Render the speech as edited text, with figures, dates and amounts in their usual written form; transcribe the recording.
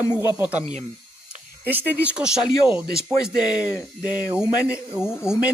Muy guapo también. Este disco salió después de Humane.